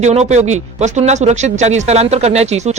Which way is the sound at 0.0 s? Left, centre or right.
Right.